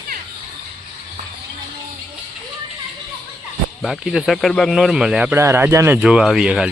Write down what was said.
બાકી તો સક્કરબાગ નોર્મલ. આપણે આ રાજાને જ જોવા આવીએ ખાલી.